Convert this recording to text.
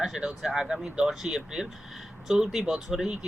সেটা হচ্ছে আগামী 10ই এপ্রিল চলতি বছরেই।